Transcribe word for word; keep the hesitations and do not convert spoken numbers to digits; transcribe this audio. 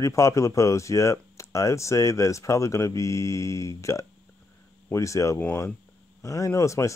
Pretty popular pose, yep. I'd say that it's probably gonna be gut. What do you say, Obi-Wan? I know it's my